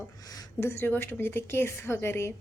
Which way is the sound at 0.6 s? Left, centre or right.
Left.